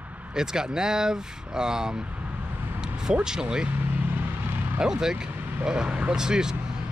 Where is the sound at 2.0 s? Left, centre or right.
Right.